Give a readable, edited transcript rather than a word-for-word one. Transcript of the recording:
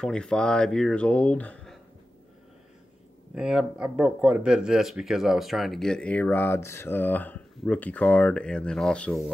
25 years old. And I broke quite a bit of this because I was trying to get A-Rod's rookie card, and then also